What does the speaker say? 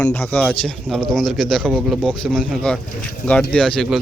ঢাকা আছে, নাহলে তোমাদেরকে দেখাবো। ওগুলো বক্সের মাঝখানে গার্ড দিয়ে আছে এগুলো।